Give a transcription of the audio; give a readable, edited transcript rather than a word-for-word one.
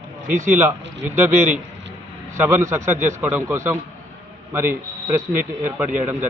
బీసీల యుద్ధభేరి సభను సక్సెస్ చేసుకోవడం కోసం మరి ప్రెస్ మీట్ ఏర్పాటు చేయడం జరిగింది.